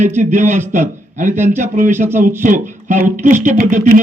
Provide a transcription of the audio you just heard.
देव असतात आणि त्यांच्या प्रवेशाचा उत्सव हा उत्कृष्ट पद्धतीने.